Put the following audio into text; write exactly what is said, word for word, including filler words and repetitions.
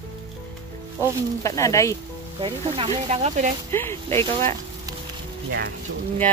Ôm vẫn ở đây. Đấy, con nằm đây đang ấp ở đây. Đây các bạn. Nhà chỗ. Nhà.